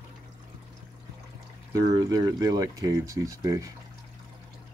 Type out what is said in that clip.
They like caves, these fish.